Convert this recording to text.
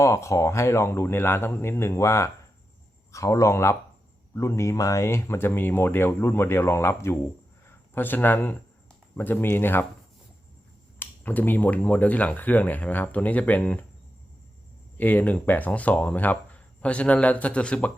ขอให้ลองดูในร้านสักนิดนึงว่า เขารองรับรุ่นนี้ไหม มันจะมีโมเดลรุ่นโมเดลรองรับอยู่ เพราะฉะนั้น มันจะมีเนี่ยครับ มันจะมีโมเดลที่หลังเครื่องเนี่ยเห็นไหมครับ ตัวนี้จะเป็น A1822 เห็นไหมครับ เพราะฉะนั้นแล้วถ้าจะซื้อปาก